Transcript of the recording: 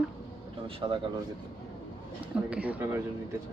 এটা হবে সাদা কালোর ভিতরে, অনেকে প্রোগ্রামের জন্য নিতে চান।